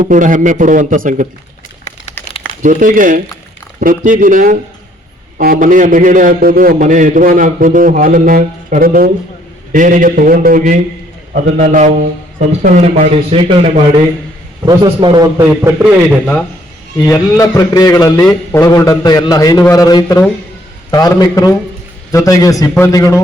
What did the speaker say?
ಕೂಡ ಹೆಮ್ಮೆ ಪಡುವಂತ ಸಂಗತಿ. ಜೊತೆಗೆ ಪ್ರತಿದಿನ ಆ ಮನೆಯ ಮಹಿಳೆ ಆಗ್ಬೋದು, ಆ ಮನೆಯ ಯಜಮಾನ ಆಗ್ಬೋದು, ಹಾಲನ್ನ ಕರೆದು ಡೇರಿಗೆ ತಗೊಂಡೋಗಿ ಅದನ್ನ ನಾವು ಸಂಸ್ಕರಣೆ ಮಾಡಿ, ಶೇಖರಣೆ ಮಾಡಿ, ಪ್ರೋಸೆಸ್ ಮಾಡುವಂತ ಈ ಪ್ರಕ್ರಿಯೆ ಇದೆಯಲ್ಲ, ಈ ಎಲ್ಲ ಪ್ರಕ್ರಿಯೆಗಳಲ್ಲಿ ಒಳಗೊಂಡಂತ ಎಲ್ಲ ಹೈನುಗಾರ ರೈತರು, ಕಾರ್ಮಿಕರು, ಜೊತೆಗೆ ಸಿಬ್ಬಂದಿಗಳು.